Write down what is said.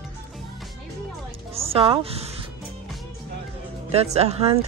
Soft. That's a hand.